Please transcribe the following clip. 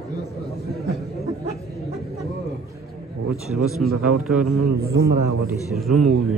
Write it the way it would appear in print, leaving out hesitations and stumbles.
و چې اوس مو دغه ورته وویل، موږ زوم راولي چې زوم ووینو.